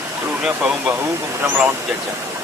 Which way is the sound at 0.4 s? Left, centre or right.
Centre.